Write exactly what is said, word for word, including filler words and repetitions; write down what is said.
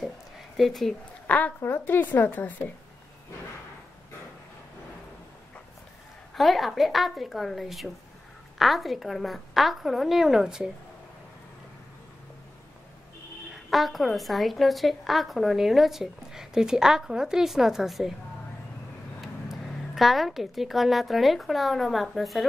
તેથી આ ખૂણો ત્રીસનો થશે. હવે આપણે આ ત્રિકોણ લઈશું. આ ત્રિકોણમાં આ ખૂણો નેવુંનો છે, આ ખૂણો સાહીઠનો છે, આ ખૂણો નેવુંનો છે, તેથી આ ખૂણો ત્રીસનો થશે, કારણ કે ત્રિકોણના ત્રણેય ખૂણાઓનો માપનો સરવાળો.